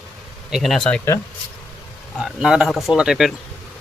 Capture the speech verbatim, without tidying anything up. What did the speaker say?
এখানে আছে আরেকটা। আর নাড়াটা হালকা ফোলা টাইপের।